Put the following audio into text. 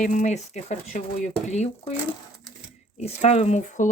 Миски харчовою плівкою і ставимо в холодильник.